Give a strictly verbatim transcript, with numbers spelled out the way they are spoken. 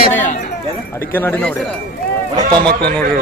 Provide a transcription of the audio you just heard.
ಅಡಿಕೆ ನಾಡಿನ ಒಡೆಯ. ಅಪ್ಪ ಮಕ್ಕಳು ನೋಡ್ರಿ.